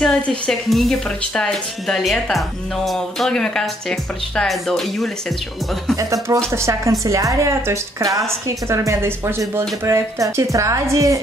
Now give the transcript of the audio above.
Эти все книги прочитать до лета, но в итоге, мне кажется, я их прочитаю до июля следующего года. Это просто вся канцелярия, то есть краски, которые мне надо использовать было для проекта, тетради.